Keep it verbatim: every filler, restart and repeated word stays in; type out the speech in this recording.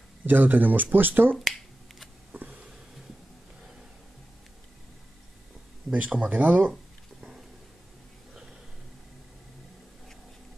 Ya lo tenemos puesto. ¿Veis cómo ha quedado?